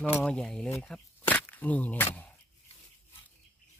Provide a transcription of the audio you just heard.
หน่อใหญ่เลยครับ นี่แน่